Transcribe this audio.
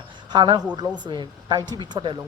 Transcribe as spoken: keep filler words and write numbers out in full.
ဟာလန်ဟိုတလုံးဆိုရင်တိုင်ထိပြီးထွက်တဲ့လုံး။